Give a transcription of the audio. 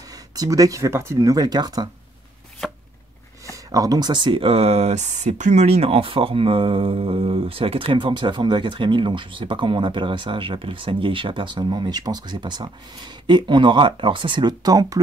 Tiboudet qui fait partie des nouvelles cartes. Alors donc ça c'est Plumeline en forme, c'est la quatrième forme, c'est la forme de la quatrième île, donc je sais pas comment on appellerait ça, j'appelle ça une geisha personnellement, mais je pense que c'est pas ça. Et on aura, alors ça c'est le temple